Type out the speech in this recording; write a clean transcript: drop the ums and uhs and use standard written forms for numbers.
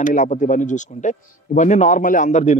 లేకపోతే ఇవన్నీ చూసుకుంటే ఇవన్నీ నార్మల్లీ అందరు దీని.